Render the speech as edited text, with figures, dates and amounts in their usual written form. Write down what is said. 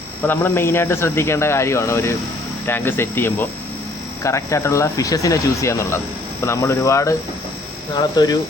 അപ്പോൾ നമ്മൾ മെയിനായിട്ട് ശ്രദ്ധിക്കേണ്ട കാര്യമാണ് ഒരു ടാങ്ക് സെറ്റ് ചെയ്യുമ്പോൾ കറക്റ്റായിട്ടുള്ള ഫിഷസിനെ ചൂസ് ചെയ്യുക എന്നുള്ളത്. അപ്പോൾ നമ്മളൊരുപാട് നാളത്തെ ഒരു